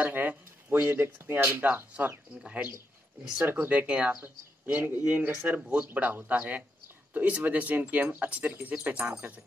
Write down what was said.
है वो ये देख सकते हैं आप, इनका सर, इनका हेड, इनके सर को देखें आप, ये इनका सर बहुत बड़ा होता है, तो इस वजह से इनकी हम अच्छी तरीके से पहचान कर सकते हैं।